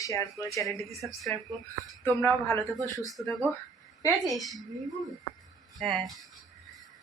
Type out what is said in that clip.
Share করো, চ্যানেলটিকে subscribe করো। তোমরাও ভালো থেকো, সুস্থ থেকো। পেয়েছিস? হ্যাঁ।